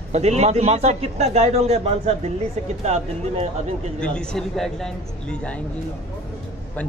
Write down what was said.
दिल्ली से कितना गाइड होंगे मान साहब? दिल्ली से कितना आप दिल्ली में अरविंद केजरीवाल? दिल्ली से भी गाइडलाइन ली जाएंगी।